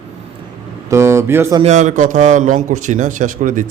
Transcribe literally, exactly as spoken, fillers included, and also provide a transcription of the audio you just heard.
তো ভিউয়ার্স, আমি আর কথা লং করছি না, শেষ করে দিচ্ছি।